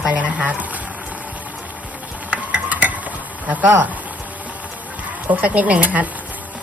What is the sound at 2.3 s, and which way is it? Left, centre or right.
Stir, right.